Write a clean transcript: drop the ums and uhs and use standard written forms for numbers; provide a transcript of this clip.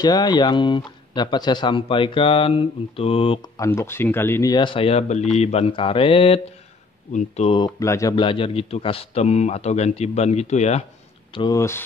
Ya, yang dapat saya sampaikan untuk unboxing kali ini ya, saya beli ban karet untuk belajar-belajar gitu, custom atau ganti ban gitu ya. Terus